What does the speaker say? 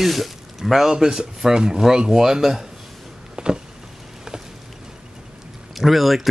Is Malbus from Rogue One. I really like the